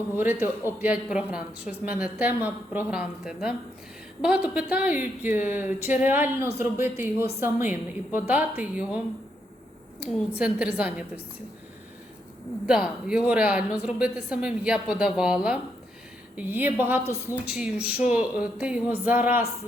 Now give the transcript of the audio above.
Говорити опять про грант. Щось в мене тема про гранти. Да? Багато питають, чи реально зробити його самим і подати його у центр зайнятості. Да, його реально зробити самим. Я подавала. Є багато случаїв, що ти його зараз.